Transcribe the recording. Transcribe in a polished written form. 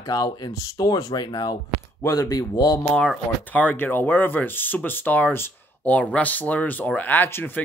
Out in stores right now, whether it be Walmart or Target or wherever superstars or wrestlers or action figures.